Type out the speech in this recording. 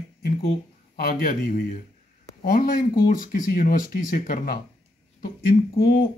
इनको आज्ञा दी हुई है। ऑनलाइन कोर्स किसी यूनिवर्सिटी से करना तो इनको।